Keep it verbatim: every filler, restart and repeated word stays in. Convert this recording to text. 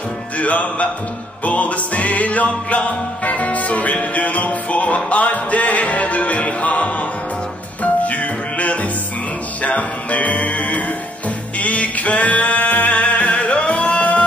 Du har vært både snill og glad, så vil du nok få alt det du vil ha. Julenissen kjem nu i kveld.